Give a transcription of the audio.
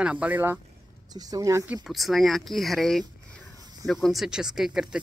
Nabalila, což jsou nějaký pucle, nějaký hry, dokonce český krtek.